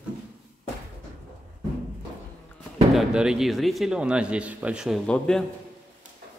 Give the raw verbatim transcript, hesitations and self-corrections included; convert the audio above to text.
Итак, дорогие зрители, у нас здесь большое лобби.